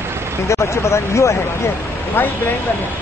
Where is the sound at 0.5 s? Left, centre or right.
Left.